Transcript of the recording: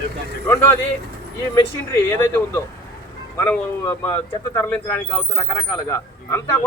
రెండోది, ఈ మెషినరీ ఏదైతే ఉందో మనం చెత్త తరలించడానికి కావచ్చు, రకరకాలుగా అంతా.